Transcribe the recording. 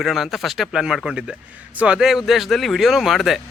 ಬಿಡೋಣ ಅಂತ ಫಸ್ಟೇ ಪ್ಲ್ಯಾನ್ ಮಾಡ್ಕೊಂಡಿದ್ದೆ. ಸೊ ಅದೇ ಉದ್ದೇಶದಲ್ಲಿ ವಿಡಿಯೋನೂ ಮಾಡಿದೆ.